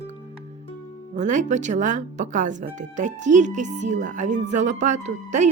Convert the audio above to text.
Вона й почала показувати, та тільки сіла, а він за лопату та й.